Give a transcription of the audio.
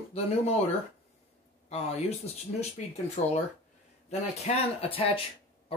The new motor, use the new speed controller, then I can attach a